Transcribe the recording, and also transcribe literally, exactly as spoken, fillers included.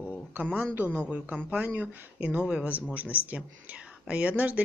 команду, новую компанию и новые возможности. И однажды